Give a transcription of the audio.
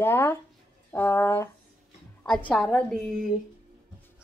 Acara di.